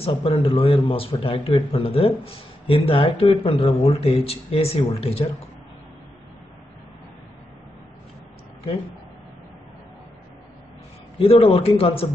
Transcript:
Upper and lower MOSFET activate பண்ணுது. இந்த activate பண்ணுற வோல்டேஜ் ஏசி வோல்டேஜாக இருக்கும். ஓகே, இதோட ஒர்க்கிங் கான்செப்ட்.